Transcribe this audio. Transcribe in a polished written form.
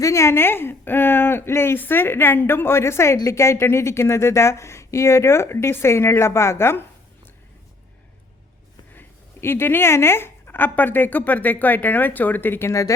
ഇത് ഞാൻ ലേസ് രണ്ടും ഒരു സൈഡിലേക്കായിട്ടാണ് ഇരിക്കുന്നത്. ഇതാ ഈ ഒരു ഡിസൈനുള്ള ഭാഗം. ഇതിന് ഞാൻ അപ്പുറത്തേക്കും ഇപ്പുറത്തേക്കുമായിട്ടാണ് വെച്ച് കൊടുത്തിരിക്കുന്നത്.